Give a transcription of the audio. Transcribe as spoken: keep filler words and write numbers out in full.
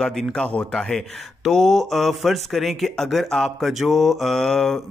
दिन का होता है। तो फ़र्ज़ करें कि अगर आपका जो।